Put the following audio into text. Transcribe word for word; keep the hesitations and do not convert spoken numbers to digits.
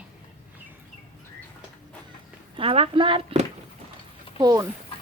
หาวักนอน โพน